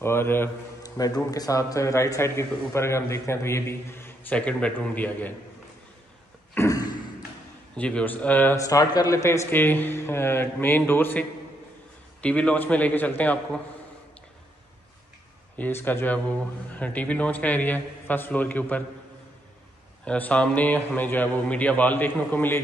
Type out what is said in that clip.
और बेडरूम के साथ राइट साइड के ऊपर अगर हम देखते हैं तो ये भी सेकंड बेडरूम दिया गया है। जी व्यूअर्स, स्टार्ट कर लेते हैं इसके मेन डोर से। टीवी लॉन्च में लेके चलते हैं आपको। ये इसका जो है वो टीवी लॉन्च का एरिया है फर्स्ट फ्लोर के ऊपर। सामने हमें जो है वो मीडिया वॉल देखने को मिलेगी।